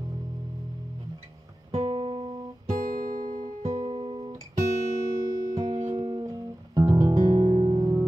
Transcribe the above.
(no speech)